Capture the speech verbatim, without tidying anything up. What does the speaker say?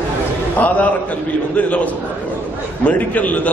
ஆதார கல்வி வந்து இலவசமாக்க வேண்டும். மெடிக்கல்.